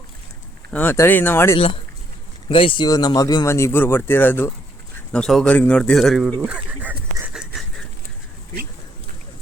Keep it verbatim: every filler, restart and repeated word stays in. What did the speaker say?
ಹಾಂ, ತಡಿ, ಇನ್ನೂ ಮಾಡಿಲ್ಲ. ಗೈಸ್, ಇವ್ರು ನಮ್ಮ ಅಭಿಮಾನಿ ಇಬ್ಬರು ಬರ್ತಿರೋದು. ನಮ್ಮ ಸೌಕರ್ಯಕ್ಕೆ ನೋಡ್ತಿದ್ದಾರೆ ಇವರು.